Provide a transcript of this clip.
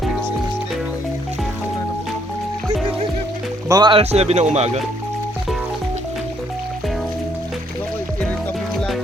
Kasi mas Baka alas 9 ng umaga. Ako, irita mo.